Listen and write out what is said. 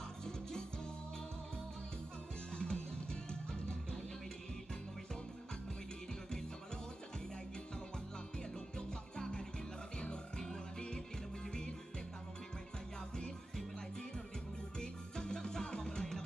โอ้ย ไม่ดีนั่นก็ไม่สนนั่นก็ไม่ดีนี่ก็เป็นสับปะรดจะใครได้ยินสารวันหลังเตี้ยลงยกสามชาใครได้ยินแล้วก็เตี้ยลงตีหัวละนิดตีละมือชีวิตเต็มตามลงเพลงไปใจยาพิษตีเป็นไรชีตเราดีกูปีชัดชัดชาบอกอะไรแล้ว